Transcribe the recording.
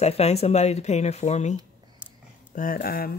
I find somebody to paint her for me. But